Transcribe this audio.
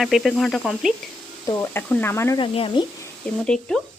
আর পেঁপে ঘন্ট কমপ্লিট। তো এখন নামানোর আগে আমি এর মধ্যে একটু